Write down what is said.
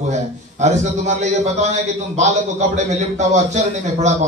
है। और इसका तुम्हारे लिए ये पता है कि तुम बालक को कपड़े में लिपटा हुआ चरनी में पड़ा।